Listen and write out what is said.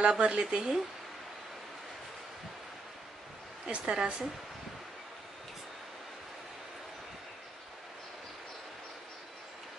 भर लेते हैं इस तरह से।